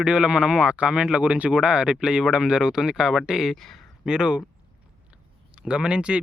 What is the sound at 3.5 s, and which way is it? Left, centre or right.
Speech, centre.